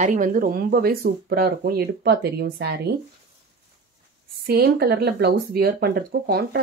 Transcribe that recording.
Saree வந்து ரொம்பவே சூப்பராக இருக்கும், எடுப்பாக தெரியும் saree. Same கலரில் ப்ளவுஸ் வியர் பண்ணுறதுக்கும் கான்ட்ராஸ்ட்.